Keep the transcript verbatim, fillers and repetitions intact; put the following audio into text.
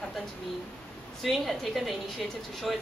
Happened to me. Suying had taken the initiative to show it.